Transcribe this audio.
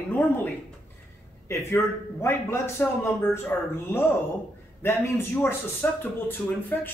Normally, if your white blood cell numbers are low, that means you are susceptible to infection.